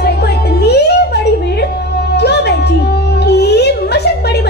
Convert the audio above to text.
को इतनी बड़ी भीड़ क्यों बेची कि मशक बड़ी।